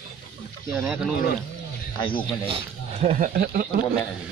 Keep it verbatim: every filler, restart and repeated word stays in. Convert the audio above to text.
เตี้ยนี้ก็นุ่ยเลย ให้ลูกมันเลย บ่แม่น